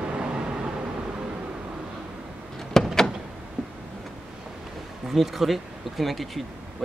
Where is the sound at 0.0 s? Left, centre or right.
Right.